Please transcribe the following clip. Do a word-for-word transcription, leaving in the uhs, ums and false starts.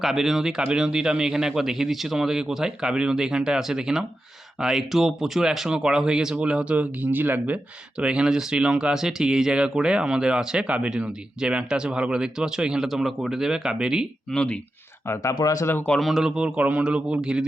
কাবেরী নদী। কাবেরী নদীটা আমি এখানে একবার দেখিয়ে দিচ্ছি তোমাদেরকে কোথায় কাবেরী নদী এখানটায় আছে, দেখে নাও। একটু প্রচুর একসঙ্গে করা হয়ে গেছে বলে হয়তো ঘিঞ্জি লাগবে। তবে এখানে যে শ্রীলঙ্কা আছে ঠিক এই জায়গা করে আমাদের আছে কাবেরী নদী। যে ব্যাংকটা আছে ভালো করে দেখতে পাচ্ছ, এখানটা তোমরা করে দেবে কাবেরী নদী। আর তারপর আছে দেখো করমণ্ডল উপকূল। করমণ্ডল উপকূল ঘিরে।